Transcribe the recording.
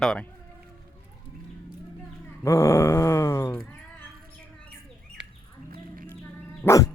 வரேன்.